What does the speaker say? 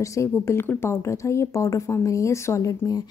से वो बिल्कुल पाउडर था, ये पाउडर फॉर्म में नहीं है, सॉलिड में है।